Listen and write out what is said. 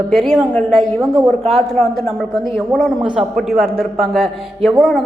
பெரியவங்களில் இவங்க ஒரு காலத்தில் வந்து நம்மளுக்கு வந்து எவ்வளோ நமக்கு சப்போர்ட்டிவாக இருந்திருப்பாங்க, எவ்வளோ.